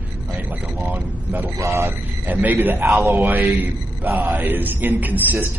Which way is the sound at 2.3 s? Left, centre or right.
Right.